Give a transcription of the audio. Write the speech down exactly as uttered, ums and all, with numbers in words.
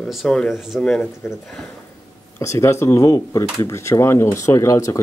Vesolje za mene takrat. A si kdaj sodeloval pri prepričevanju soigralcev?